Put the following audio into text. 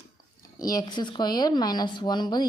X square minus 9.